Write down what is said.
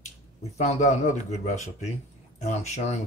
We found out another good recipe, and I'm sharing.